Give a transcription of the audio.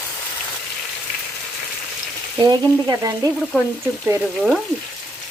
వేగింది కదండి. ఇప్పుడు కొంచెం పెరుగు.